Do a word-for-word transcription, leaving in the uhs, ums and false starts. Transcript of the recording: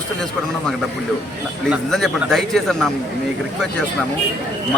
చేసుకోవడం కూడా మాకు డబ్బులు లేవు. ప్లీజ్ నిజం చెప్పండి, దయచేసి అన్న, మీకు రిక్వెస్ట్ చేస్తున్నాము.